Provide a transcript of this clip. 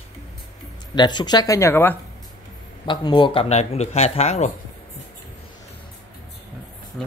Đẹp xuất sắc hết nha các bác. Bác mua cặp này cũng được 2 tháng rồi. Những